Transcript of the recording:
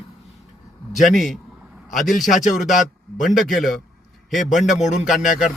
ज्यांनी आदिलशहाच्या विरोधात बंड केलं, हे बंड मोडून काढण्याकरता.